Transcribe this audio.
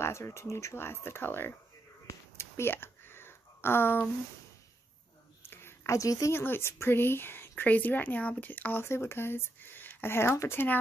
To neutralize the color. But yeah, I do think it looks pretty crazy right now, but also because I've had it on for 10 hours.